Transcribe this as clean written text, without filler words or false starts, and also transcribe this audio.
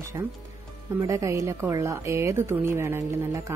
ശേഷം നമ്മുടെ കയ്യിലൊക്കെ ഉള്ള ഏത് തുണി വേണമെങ്കിലും നല്ല